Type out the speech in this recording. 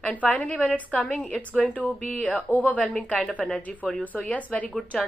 And finally, when it's coming, it's going to be overwhelming kind of energy for you. So yes, very good chance.